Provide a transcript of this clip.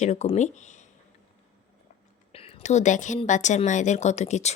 সেরকমই। তো দেখেন বাচ্চার মায়েদের কত কিছু।